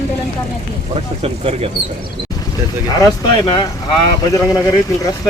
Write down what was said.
आंदोलन करण्यात येईल. प्रशासन कर घेत. हा रस्ता आहे ना, हा बजरंगनगर येथील रस्ता.